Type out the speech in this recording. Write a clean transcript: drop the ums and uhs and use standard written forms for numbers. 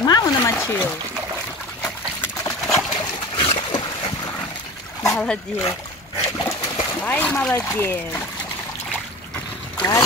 Маму намочил. Молодец. Ай, молодец.